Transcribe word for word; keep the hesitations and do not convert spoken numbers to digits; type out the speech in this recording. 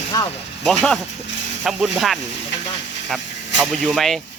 ข้าวบ่ บ่ ทำบุญบ้าน ทำบุญบ้าน ครับ เขามาอยู่ไหม